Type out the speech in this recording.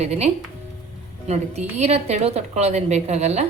ಇದ್ದೀನಿ. ನೋಡಿ, ತೀರಾ ತೆಳು ತಟ್ಕೊಳ್ಳೋದೇನು ಬೇಕಾಗಲ್ಲ.